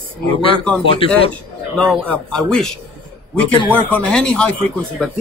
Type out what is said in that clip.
We work on 44? The edge. No, I wish. We can work on any high frequency, but